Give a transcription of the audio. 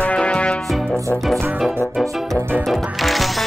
(no speech)